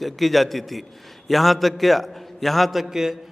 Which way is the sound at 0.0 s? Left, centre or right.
Centre.